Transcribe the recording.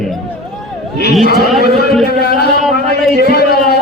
ఈ చివరి. మళ్ళీ.